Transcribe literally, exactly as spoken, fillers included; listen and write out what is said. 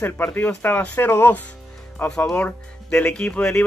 El partido estaba cero dos a favor del equipo de Liverpool.